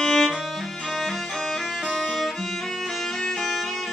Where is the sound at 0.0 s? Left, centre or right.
Centre.